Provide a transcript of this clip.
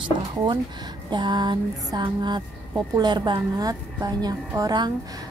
Tahun dan sangat populer banget, banyak orang.